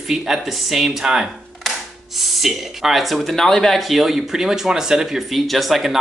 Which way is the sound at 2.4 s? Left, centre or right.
Centre.